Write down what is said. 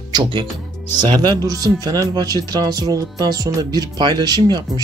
Çok yakın. Serdar Dursun Fenerbahçe transfer olduktan sonra bir paylaşım yapmış.